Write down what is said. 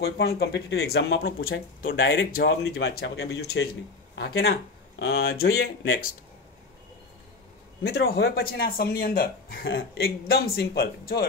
કોઈ પણ કોમ્પિટિટિવ એક્ઝામમાં પણ પૂછાય તો ડાયરેક્ટ જવાબની જ વાત છે, આપણે કંઈ બીજું છે જ નહીં. હા કે ના? જોઈએ નેક્સ્ટ. મિત્રો, હવે પછીના સમની અંદર એકદમ સિમ્પલ જો.